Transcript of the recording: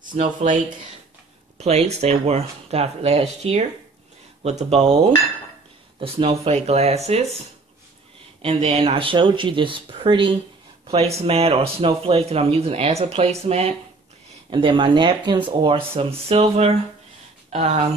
Snowflake plates. They were got last year with the bowl, the snowflake glasses. And then I showed you this pretty placemat or snowflake that I'm using as a placemat. And then my napkins are some silver.